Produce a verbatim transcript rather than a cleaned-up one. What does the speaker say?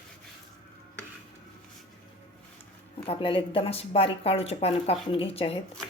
आता आपल्याला एकदम असे बारीक आळूचे पानं कापून घ्यायचे आहेत.